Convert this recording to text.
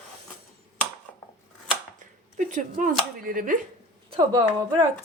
Bütün malzemelerimi tabağıma bıraktım.